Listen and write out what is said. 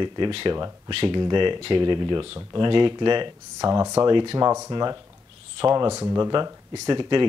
Diye bir şey var. Bu şekilde çevirebiliyorsun. Öncelikle sanatsal eğitim alsınlar. Sonrasında da istedikleri